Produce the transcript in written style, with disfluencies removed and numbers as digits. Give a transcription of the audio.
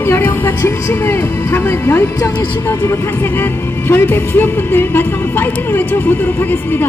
열연과 진심을 담은 열정의 시너지로 탄생한 결백 주역분들 마지막으로 파이팅을 외쳐보도록 하겠습니다.